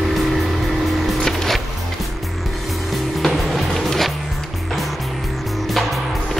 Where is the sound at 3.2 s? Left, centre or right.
Centre.